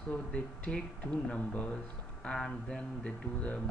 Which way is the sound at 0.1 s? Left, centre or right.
Centre.